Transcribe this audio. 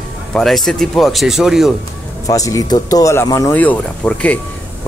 Para este tipo de accesorios facilitó toda la mano de obra. ¿Por qué?